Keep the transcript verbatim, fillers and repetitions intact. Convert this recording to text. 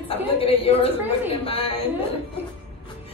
I'm looking at yours, I'm looking at mine.